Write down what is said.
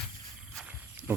โอ